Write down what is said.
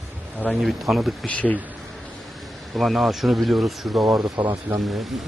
Herhangi bir tanıdık bir şey. Ulan ha şunu biliyoruz, şurada vardı falan filan diye.